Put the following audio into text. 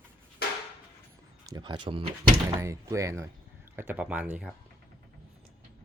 เดี๋ยวพาชมภายในตู้แอร์หน่อย ก็จะประมาณนี้ครับ